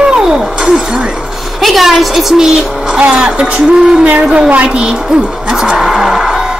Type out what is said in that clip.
Ooh, sorry. Hey guys, it's me, the True Marigold YT. Ooh, that's a better call.